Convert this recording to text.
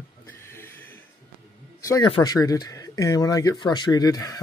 So I got frustrated, and when I get frustrated,